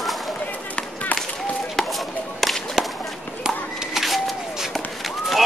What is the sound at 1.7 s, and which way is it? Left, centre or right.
Whip, centre.